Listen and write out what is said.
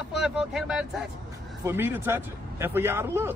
For can't nobody touch it? For me to touch it and for y'all to look.